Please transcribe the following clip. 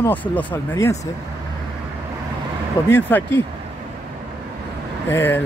Los almerienses comienza aquí, en